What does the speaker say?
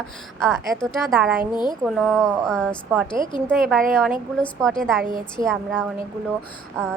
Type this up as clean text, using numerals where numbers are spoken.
এতটা দাঁড়াইনি কোনো স্পটে, কিন্তু এবারে অনেকগুলো স্পটে দাঁড়িয়েছি আমরা, অনেকগুলো।